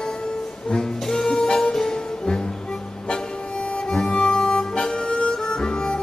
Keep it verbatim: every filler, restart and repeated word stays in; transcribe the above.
(no speech)